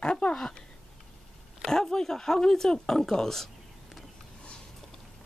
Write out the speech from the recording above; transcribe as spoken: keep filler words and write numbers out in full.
I have, a, I have like a hundreds of uncles.